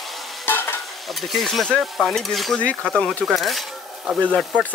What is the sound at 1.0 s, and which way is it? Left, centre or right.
Stir, centre.